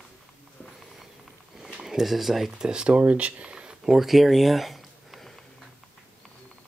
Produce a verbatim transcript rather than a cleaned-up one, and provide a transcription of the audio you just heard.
This is like the storage work area.